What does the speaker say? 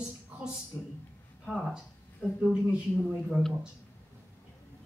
Costly part of building a humanoid robot.